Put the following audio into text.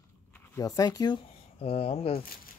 Yeah, thank you. I'm gonna.